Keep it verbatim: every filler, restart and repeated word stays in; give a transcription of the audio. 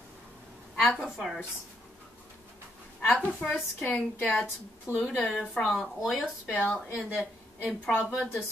Aquifers. Aquifers can get polluted from oil spill and the improper